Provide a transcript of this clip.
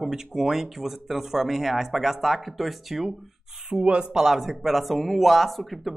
Com Bitcoin, que você transforma em reais para gastar, CryptoSteel, suas palavras de recuperação no aço, Crypto.